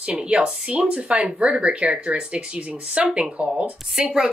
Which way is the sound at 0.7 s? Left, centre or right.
Right.